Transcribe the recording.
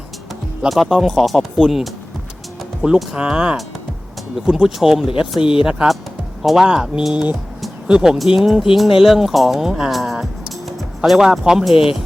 แล้วก็ต้องขอขอบคุณ คุณลูกค้า หรือคุณผู้ชมหรือ FC นะครับ เพราะว่ามีคือผมทิ้งในเรื่องของ เขาเรียกว่าพร้อมเพย์